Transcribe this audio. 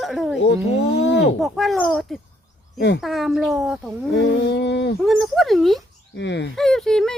เลย โอ้โห บอกว่ารอติดตามรอส่งเงิน เงินนะพูดอย่างนี้ อืม ถ้า FC ไม่